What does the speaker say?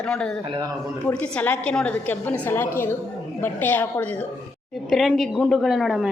ನೋಡೋದು ಪೂರ್ತಿ ಸಲಾಕೆ ನೋಡೋದು, ಕೆಬ್ಬನ ಸಲಾಕೆ ಅದು, ಬಟ್ಟೆ ಹಾಕೊಳ್ಳೋದು. ಪಿರಂಗಿ ಗುಂಡುಗಳು ನೋಡಮ್ಮ.